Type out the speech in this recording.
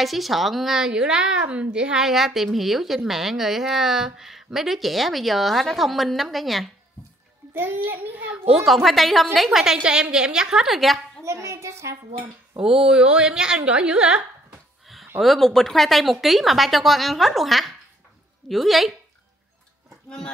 Xí soạn dữ lắm chị hai ha, tìm hiểu trên mạng rồi ha, mấy đứa trẻ bây giờ ha, nó thông minh lắm cả nhà. Ủa, còn khoai tây không? Lấy khoai tây cho em kìa, em dắt hết rồi kìa. Let me just have one. Ui ôi, em dắt ăn giỏi dữ hả? Ôi, một bịch khoai tây 1 ký mà ba cho con ăn hết luôn hả? Dữ vậy?